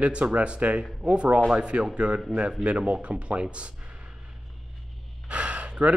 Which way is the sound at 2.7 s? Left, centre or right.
Right.